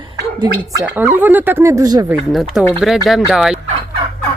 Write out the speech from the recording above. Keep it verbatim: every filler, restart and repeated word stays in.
Дивіться, а ну воно так не дуже видно. Добре, йдемо далі.